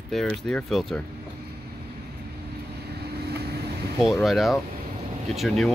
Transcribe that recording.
There's the air filter. You pull it right out, get your new